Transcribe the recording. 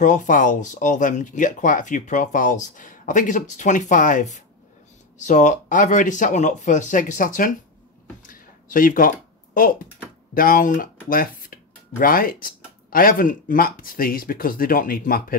Profiles, all them, you can get quite a few profiles. I think it's up to 25. So I've already set one up for Sega Saturn. So you've got up, down, left, right. I haven't mapped these because they don't need mapping.